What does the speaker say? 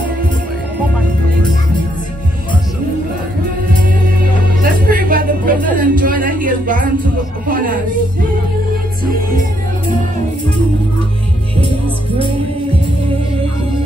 Let's pray about the privilege and joy that He has brought upon us.